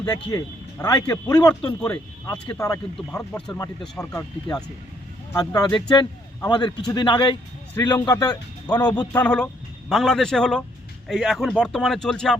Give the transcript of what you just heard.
দেখিয়ে রায়কে পরিবর্তন করে আজকে তারা কিন্তু ভারতবর্ষের মাটিতে সরকার টিকে আছে। আপনারা দেখছেন আমাদের কিছুদিন আগেই শ্রীলঙ্কাতে গণ অভ্যুত্থান হলো, বাংলাদেশে হলো, এই এখন বর্তমানে চলছে।